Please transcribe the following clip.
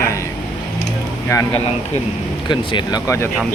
งานกำลังขึ้นเสร็จแล้วก็จะทำ